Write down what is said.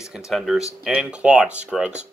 Contenders, and Claude Scruggs.